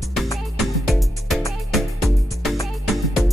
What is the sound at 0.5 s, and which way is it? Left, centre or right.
Music, centre.